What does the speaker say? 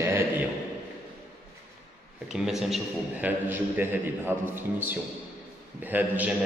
عادية. فكما تنشوفوا بهذه الجودة هذه، بهذا ال finition، بهذا الجمال.